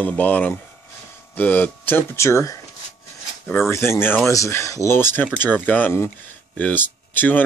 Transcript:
On the bottom, the temperature of everything now is the lowest temperature I've gotten is 200.